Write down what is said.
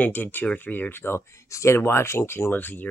Did 2 or 3 years ago. State of Washington was a year.